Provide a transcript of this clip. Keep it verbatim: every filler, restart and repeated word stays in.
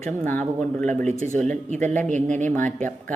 നാവ് കൊണ്ടുള്ള വിളിച്ചു ചൊല്ലൽ, ഇതെല്ലാം എങ്ങനെ മാറ്റാം?